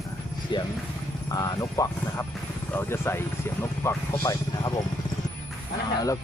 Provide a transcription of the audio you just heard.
เสียง นกกวักนะครับ เราจะใส่เสียงนกกวักเข้าไปนะครับผม แล้ว